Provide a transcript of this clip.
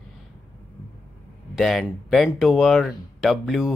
Then bent over W.